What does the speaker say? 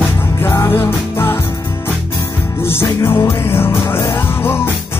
I got in mind. This ain't no way in heaven.